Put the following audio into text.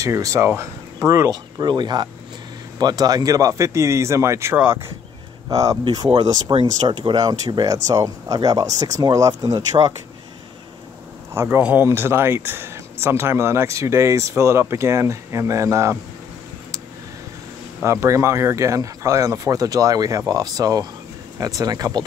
So brutal, brutally hot. But I can get about 50 of these in my truck before the springs start to go down too bad. So I've got about 6 more left in the truck. I'll go home tonight, sometime in the next few days, fill it up again, and then bring them out here again. Probably on the 4th of July we have off, so that's in a couple